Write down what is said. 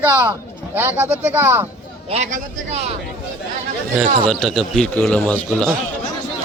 1000 টাকা, 1000 টাকা। 1000 টাকা বিক্রি হলো মাছগুলা।